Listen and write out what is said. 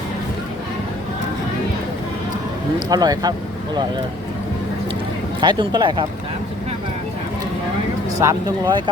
อร่อยครับ อร่อยเลย ขายถุงเท่าไหร่ครับ 35 บาท 3 ถุง 100 ครับ 3 ถุง 100ครับ.